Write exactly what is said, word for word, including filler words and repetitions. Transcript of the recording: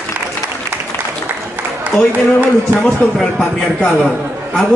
Hoy de nuevo luchamos contra el patriarcado. Algo